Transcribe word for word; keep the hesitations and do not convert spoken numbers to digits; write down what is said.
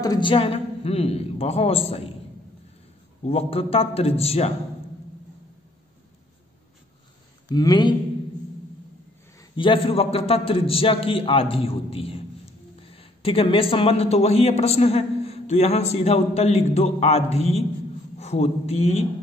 त्रिज्या है ना, हम्म बहुत सही, वक्रता त्रिज्या में या फिर वक्रता त्रिज्या की आधी होती है। ठीक है, में संबंध तो वही है, प्रश्न है, तो यहां सीधा उत्तर लिख दो, आधी होती।